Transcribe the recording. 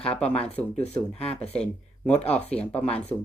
ครับประมาณ 0.05% งดออกเสียงประมาณ